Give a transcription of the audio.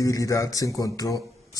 Se encontró.